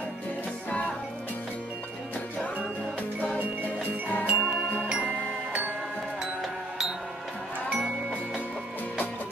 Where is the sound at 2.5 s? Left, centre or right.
Right.